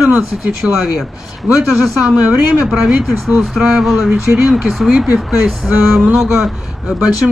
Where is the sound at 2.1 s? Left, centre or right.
Centre.